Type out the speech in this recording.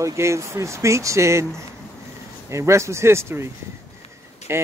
He gave free speech and rest was history.